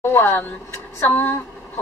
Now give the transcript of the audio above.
Some.